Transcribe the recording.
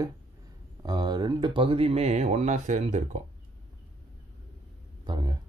ரெண்டு பகுதியுமே ஒன்றா சேர்ந்து இருக்கும் பாருங்கள்.